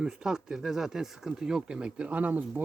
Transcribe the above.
Takdirde zaten sıkıntı yok demektir. Anamız.